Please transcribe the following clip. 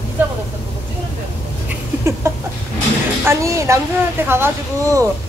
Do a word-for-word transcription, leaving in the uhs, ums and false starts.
잊어버렸어. 그거 찍는다는 거. 아니, 남편한테 가가지고.